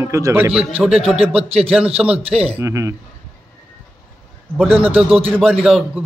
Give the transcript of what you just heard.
क्यों झगड़े? ये छोटे छोटे बच्चे थे, समझ थे। बड़े ने तो दो तीन बार निकाल।